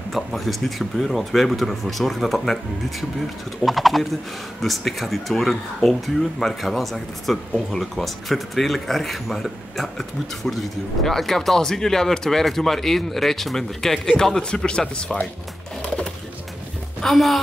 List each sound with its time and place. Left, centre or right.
0.1 s speech: centre
17.0 s speech: centre